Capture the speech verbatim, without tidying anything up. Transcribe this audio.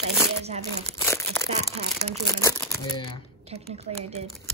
Idea is having a, a fat pack, don't you remember? Yeah. Technically, I did.